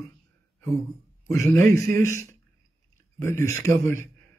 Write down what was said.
who was an atheist but discovered